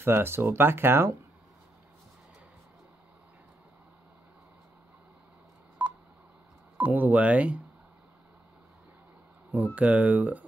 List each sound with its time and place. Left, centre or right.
0.0 s speech: right
5.8 s telephone dialing: right
6.8 s speech: right
9.8 s speech: right